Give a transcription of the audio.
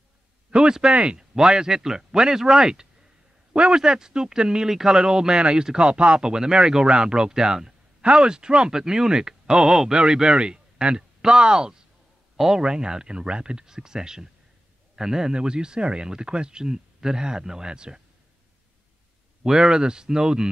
Who is Spain? Why is Hitler? When is right? Where was that stooped and mealy-colored old man I used to call Papa when the merry-go-round broke down? How is Trump at Munich? Ho, ho, berry, berry. And balls! All rang out in rapid succession. And then there was Yossarian with the question that had no answer. Where are the Snowdens?